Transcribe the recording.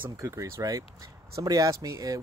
Some kukris, right? Somebody asked me